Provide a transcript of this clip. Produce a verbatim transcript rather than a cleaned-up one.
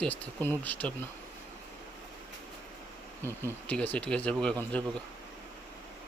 আস্তে, কোনো ডিস্টার্ব না। হুম হুম ঠিক আছে, ঠিক আছে, যাবো এখন, যাবো।